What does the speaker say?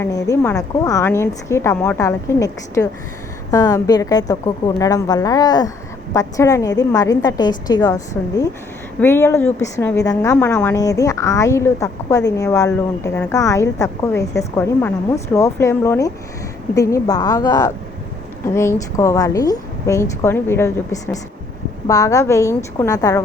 అనేది మనకు ఆనియన్స్కి, టమోటాలకి, నెక్స్ట్ బీరకాయ తొక్కుకు ఉండడం వల్ల పచ్చడి అనేది మరింత టేస్టీగా వస్తుంది. వీడియోలో చూపిస్తున్న విధంగా మనం అనేది ఆయిల్ తక్కువ తినే వాళ్ళు ఉంటే కనుక ఆయిల్ తక్కువ వేసేసుకొని మనము స్లో ఫ్లేమ్లోనే దీన్ని బాగా వేయించుకోవాలి. వేయించుకొని వీడియోలో చూపిస్తున్న బాగా వేయించుకున్న తర్వాత.